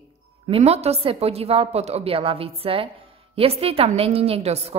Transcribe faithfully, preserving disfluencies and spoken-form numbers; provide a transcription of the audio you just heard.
Mimo to se podíval pod obě lavice, jestli tam není někdo.